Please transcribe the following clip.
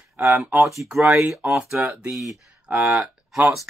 Archie Gray after the Hearts.